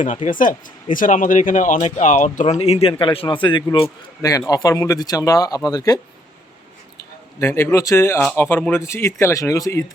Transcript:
না, ঠিক আছে। এছাড়া আমাদের এখানে অনেক ধরনের ইন্ডিয়ান কালেকশন আছে, যেগুলো দেখেন অফার মূল্যে দিচ্ছি আমরা আপনাদেরকে। দেখেন এগুলো হচ্ছে অফার মূল্যে দিচ্ছি ঈদ কালেকশন, এগুলো হচ্ছে ঈদ।